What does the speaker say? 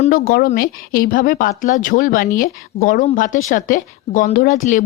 গরমে এইভাবে পাতলা ঝোল বানিয়ে গরম ভাতের সাথে গন্ধরাজ লেবু।